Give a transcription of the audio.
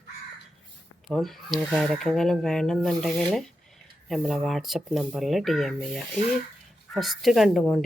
അപ്പം നിങ്ങൾക്ക് ആർക്കെങ്കിലും വേണമെന്നുണ്ടെങ്കിൽ നമ്മളെ വാട്സപ്പ് നമ്പറിൽ DM ചെയ്യുക. ഈ ഫസ്റ്റ് കണ്ടുകൊണ്ട്.